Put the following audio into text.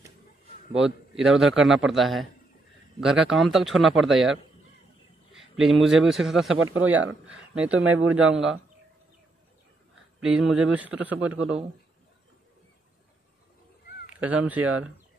बहुत इधर उधर करना पड़ता है, घर का काम तक छोड़ना पड़ता है यार। प्लीज़ मुझे भी उसी तरह सपोर्ट करो यार, नहीं तो मैं भी उड़ जाऊँगा। प्लीज़ मुझे भी उसी तरह सपोर्ट करो, कसम से यार।